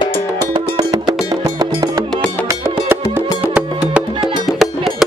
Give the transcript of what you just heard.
(no speech)